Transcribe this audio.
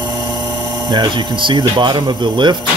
Now, as you can see, the bottom of the lift